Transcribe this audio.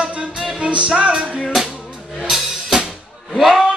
Something deep inside of you. Won't.